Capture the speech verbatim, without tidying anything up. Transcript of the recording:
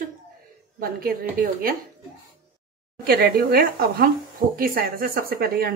बन के रेडी हो गया, के रेडी हो गया। अब हम फोक की सहायता से सबसे पहले ये।